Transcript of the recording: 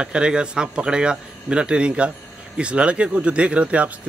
करेगा, सांप पकड़ेगा बिना ट्रेनिंग का। इस लड़के को जो देख रहे थे आप।